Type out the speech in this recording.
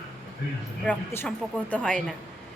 রক্তের সম্পর্ক তো হয় না।